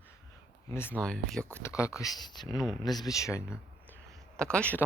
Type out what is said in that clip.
Не знаю, як така якась, ну, незвичайна. Така, що там.